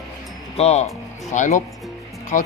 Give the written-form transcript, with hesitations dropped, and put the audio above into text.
ก็สายลบเข้า